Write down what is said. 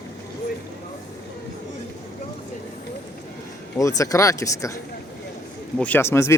Вулиця Краківська. Був час ми звідти.